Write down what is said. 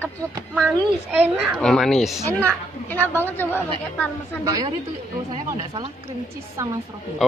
Manis, enak. Oh, manis. Enak, enak banget, coba pakai parmesan. Mbak Yori itu tulisannya kalau nggak salah cream cheese sama strawberry.